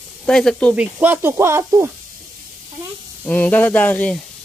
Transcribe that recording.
Tayo sa tubig. Kwato, kwato. Dala dari.